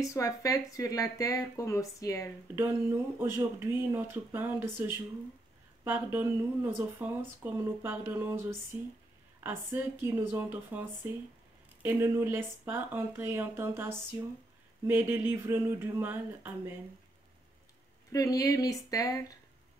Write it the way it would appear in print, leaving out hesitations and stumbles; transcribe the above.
Soit faite sur la terre comme au ciel. Donne-nous aujourd'hui notre pain de ce jour. Pardonne-nous nos offenses comme nous pardonnons aussi à ceux qui nous ont offensés. Et ne nous laisse pas entrer en tentation, mais délivre-nous du mal. Amen. Premier mystère.